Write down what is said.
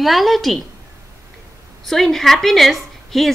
Reality. So in happiness, he is.